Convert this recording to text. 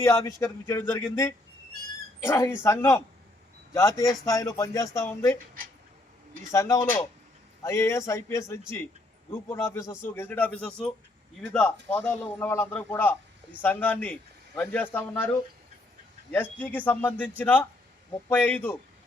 ఆవిష్కరణ చేయడం జరిగింది. ఈ సంఘం జాతీయ స్థాయిలో పనిచేస్తూ ఉంది. ఈ సంఘంలో ఐఏఎస్, ఐపీఎస్ నుంచి group 1 officers, gazetted officers, వివిధ హోదాల్లో ఉన్న వాళ్ళందరూ కూడా ఈ సంఘాన్ని రన్ చేస్తూ ఉన్నారు. ఎస్టీకి సంబంధించిన 35